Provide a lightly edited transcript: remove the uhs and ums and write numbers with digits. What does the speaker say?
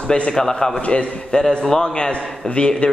Basic halacha, which is that as long as there